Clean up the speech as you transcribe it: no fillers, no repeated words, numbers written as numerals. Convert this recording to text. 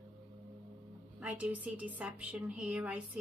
I do see deception here. I see